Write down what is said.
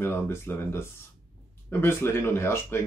Mir da ein bisschen, wenn das ein bisschen hin und her springt.